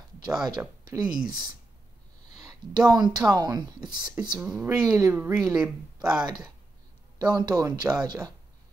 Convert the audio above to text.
Georgia, please. Downtown, it's really, really bad. Downtown Georgia.